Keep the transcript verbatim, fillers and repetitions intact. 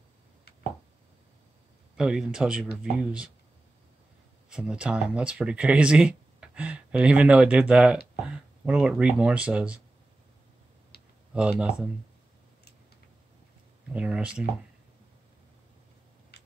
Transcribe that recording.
Oh, it even tells you reviews from the time. That's pretty crazy. I didn't even know it did that. I wonder what Read More says. Oh, nothing. Interesting.